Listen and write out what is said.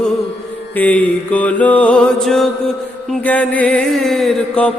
এই গোলযোগ জ্ঞানের।